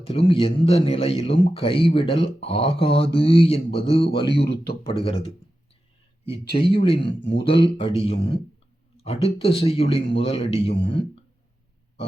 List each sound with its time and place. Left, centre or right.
0.0 s speech: left
4.4 s speech: left
4.8 s speech: left
6.8 s speech: left